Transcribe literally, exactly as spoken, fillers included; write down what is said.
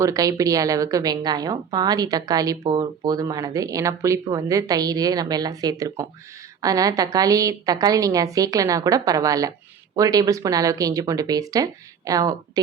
ஒரு கைப்பிடி அளவுக்கு வெங்காயம், பாதி தக்காளி போ போதுமானது. ஏன்னா புளிப்பு வந்து தயிர் நம்ம எல்லாம் சேர்த்துருக்கோம். அதனால் தக்காளி தக்காளி நீங்கள் சேர்க்கலனா கூட பரவாயில்ல. ஒரு டேபிள் ஸ்பூன் அளவுக்கு இஞ்சி பூண்டு பேஸ்ட்டு.